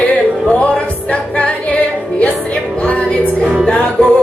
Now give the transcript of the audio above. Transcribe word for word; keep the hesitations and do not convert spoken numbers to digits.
Порох в стакане, если память.